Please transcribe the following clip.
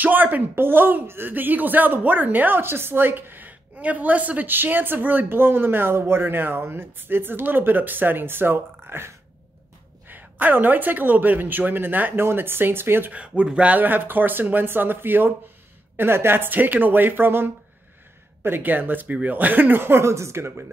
Sharp and blow the Eagles out of the water. Now it's just like you have less of a chance of really blowing them out of the water now. And it's a little bit upsetting. So I don't know. I take a little bit of enjoyment in that, knowing that Saints fans would rather have Carson Wentz on the field and that that's taken away from them. But again, let's be real. New Orleans is going to win that.